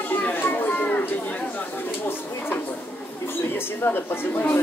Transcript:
Нос вытер бы, и все. Если надо, подсыпай.